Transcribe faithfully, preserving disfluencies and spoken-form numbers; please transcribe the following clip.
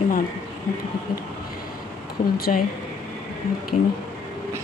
मार यहाँ पे तो फिर खुल जाए बाकी में।